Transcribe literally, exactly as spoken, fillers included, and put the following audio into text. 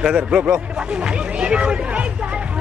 Brother, bro bro.